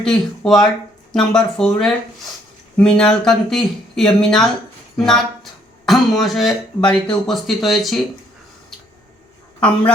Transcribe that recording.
Ward number 4-এর Mrinal Nath মহাশয়ের বাড়িতে উপস্থিত হয়েছি। আমরা।